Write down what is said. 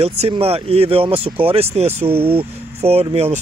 I veoma su korisni, jer su u formi, odnosno